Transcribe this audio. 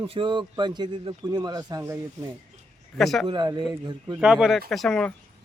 शोक पंचायतीतलं कुणी मला सांगा येत नाही. घरकुल आले, घरकुल का बरं, कशामुळं?